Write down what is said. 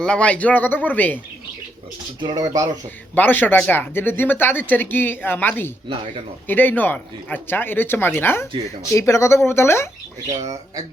আল্লাহ ভাই, জোড়া কত পড়বে? জোড়াটা ভাই 1200। 1200 টাকা। যেটা ডিমে তা দিচ্ছে, এটা কি মাদি? না, এটা নয়। এটাই নর। আচ্ছা, এটা হচ্ছে মাদি না? জি, এটা মাদি। এই পেয়ারা কত পড়বে তাহলে? এটা।